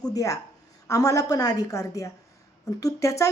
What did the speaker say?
द्या, आम्हाला पण अधिकार द्या. आणि तू त्याचा.